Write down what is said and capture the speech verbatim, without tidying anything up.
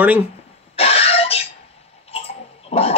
Morning.